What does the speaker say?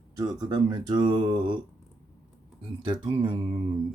그다음에 대통령님.